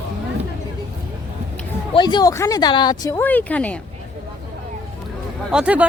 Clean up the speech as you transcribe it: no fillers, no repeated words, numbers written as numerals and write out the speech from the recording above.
ওই যে ওখানে দাঁড়া আছে, ওইখানে। অথবা।